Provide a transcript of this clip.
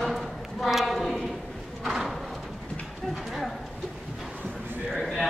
Brightly. Good girl. Be very